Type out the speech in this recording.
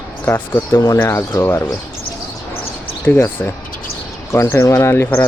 কাজ করতে মনে আগ্রহ বাড়বে, ঠিক আছে? কন্টেন্ট বানালে পরে।